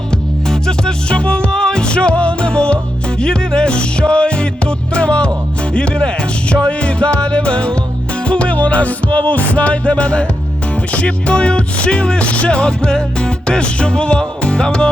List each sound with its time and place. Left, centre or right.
0.4 s music: centre
1.2 s music: left